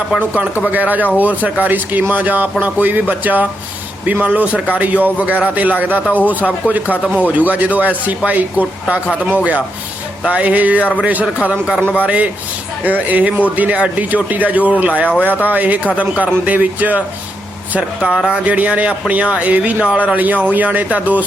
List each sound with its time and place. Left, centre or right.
0.7 s speech: right
17.7 s speech: centre
18.4 s speech: right